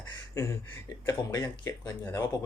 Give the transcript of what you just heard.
แต่ผมก็ยังเก็บเงินอยู่แต่ว่าผม